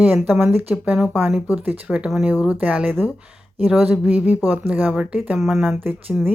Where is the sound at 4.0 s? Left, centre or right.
Right.